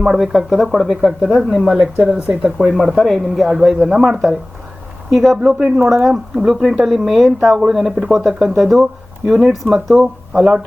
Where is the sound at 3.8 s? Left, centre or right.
Centre.